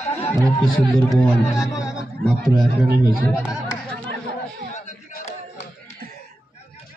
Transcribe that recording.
আরেকটি সুন্দর বল, মাত্র এক রানই হয়েছে।